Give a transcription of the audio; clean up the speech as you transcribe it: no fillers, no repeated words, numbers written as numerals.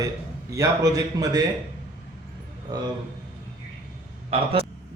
या प्रोजेक्टमध्ये अर्थात.